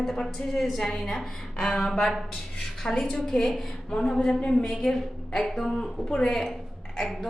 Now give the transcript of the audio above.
পারছে যে জানি না, বাট খালি চোখে মনে হবে যে আপনি মেঘের একদম উপরে একদম।